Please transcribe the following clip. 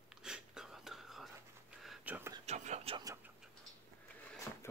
Come on, jump, jump, jump, jump, jump, jump.